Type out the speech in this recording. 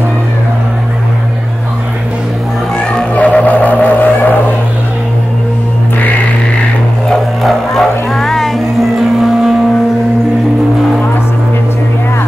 Hi. Awesome picture, yeah.